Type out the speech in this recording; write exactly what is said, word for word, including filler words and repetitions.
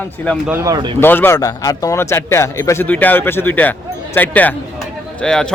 ছিলাম দশ বারোটা। দশ বারোটা। আর তো মনে হয় চারটা, এই পাশে দুইটা, ওই পাশে দুইটা, চারটা।